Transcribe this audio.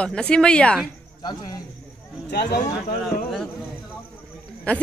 नसीम भैया। चल बाबू।